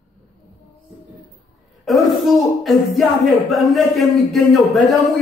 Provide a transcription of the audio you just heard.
እርሱ እግዚአብሔር በእምነት የሚገኘው በደሙ።